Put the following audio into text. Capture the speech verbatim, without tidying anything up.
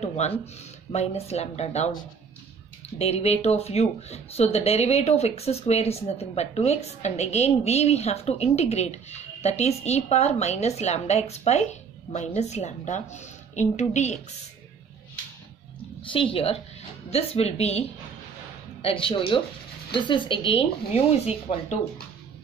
To one minus lambda down. Derivative of u. So the derivative of x square is nothing but two x, and again v we have to integrate, that is e power minus lambda x by minus lambda into dx. See here, this will be, I'll show you, this is again mu is equal to